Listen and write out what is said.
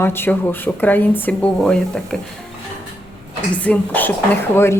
А чого ж, українці буває таке взимку, щоб не хворіти.